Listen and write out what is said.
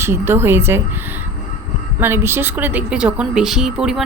সিদ্ধ হয়ে যায়। মানে বিশেষ করে দেখবে যখন বেশি পরিমাণ।